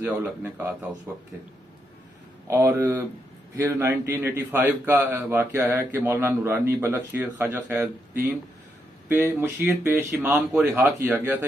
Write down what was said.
ज़ियाउल हक ने कहा था उस वक्त के। और फिर 1985 का वाक़या है कि मौलाना नूरानी, बलख शेर, ख्वाजा खैरुद्दीन पे मुशीर पेश इमाम को रिहा किया गया था।